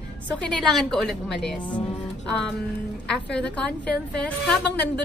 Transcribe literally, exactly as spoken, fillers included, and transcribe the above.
So, kinailangan ko ulit umalis. Um, after the Cannes Film Fest, habang nandun